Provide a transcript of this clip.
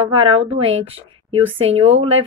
Salvará o doente, e o Senhor o